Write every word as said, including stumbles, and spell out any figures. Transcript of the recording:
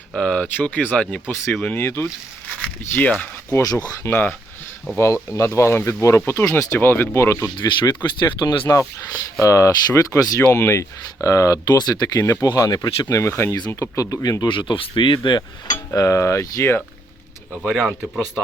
Е, Чулки задні посилені йдуть. Є кожух на вал, над валом відбору потужності. Вал відбору тут дві швидкості, хто не знав. Е, Швидкозйомний, е, досить такий непоганий причіпний механізм, тобто ду- він дуже товстий йде. Е, Є варіанти проста.